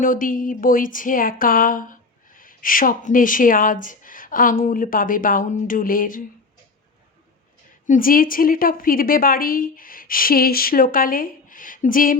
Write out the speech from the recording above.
নদী বইছে একা, স্বপ্নে সে আজ আঙুল পাবে বাউন্ডুলের। যে ছেলেটা ফিরবে বাড়ি শেষ লোকালে, যে।